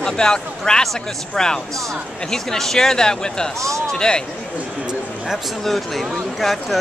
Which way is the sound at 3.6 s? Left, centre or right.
Right.